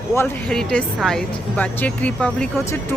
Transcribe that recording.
World heritage site বা check Republic হচ্ছে।